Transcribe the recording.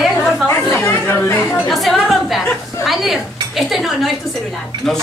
Por favor, no se va a romper. Ale, este no es tu celular. No.